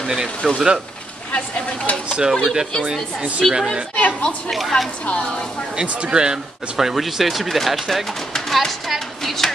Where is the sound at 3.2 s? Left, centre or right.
Right.